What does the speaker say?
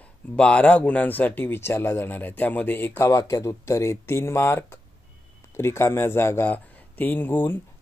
12 गुणांसाठी विचारला जाणार आहे. त्यामध्ये एका वाक्यात उत्तरे 3 मार्क, रिकाम्या जागा 3 गुण.